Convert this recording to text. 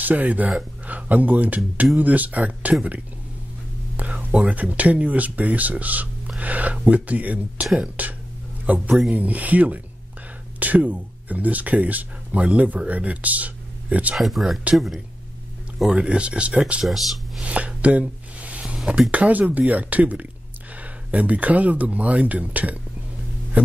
Say that I'm going to do this activity on a continuous basis with the intent of bringing healing to, in this case, my liver and its hyperactivity or its excess, then because of the activity and because of the mind intent and